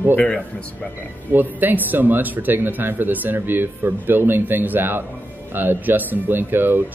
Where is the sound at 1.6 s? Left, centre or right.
Right.